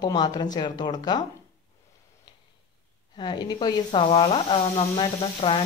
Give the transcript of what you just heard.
ഉപ്പ് മാത്രം ചേർത്ത് കൊടുക്കാം. ഇനിയിപ്പോൾ ഈ സവാള നന്നായിട്ടൊന്ന്.